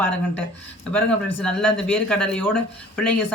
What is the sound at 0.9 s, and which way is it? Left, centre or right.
Speech, centre.